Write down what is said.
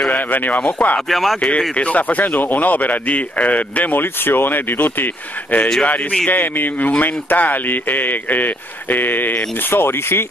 Venivamo qua, Abbiamo anche detto che sta facendo un'opera di demolizione di tutti i vari schemi mentali e storici.